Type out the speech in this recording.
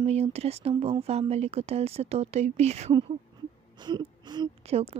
Mo yung trust ng buong family ko dahil sa Totoy Bibo mo. Joke.